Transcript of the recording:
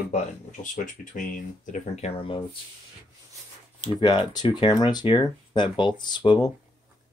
Button, which will switch between the different camera modes. You've got two cameras here that both swivel.